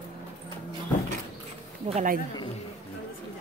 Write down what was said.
Buka lai.